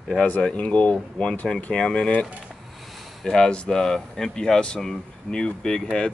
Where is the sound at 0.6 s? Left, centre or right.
Left.